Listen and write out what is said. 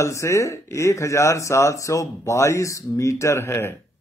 से 1722 मीटर है।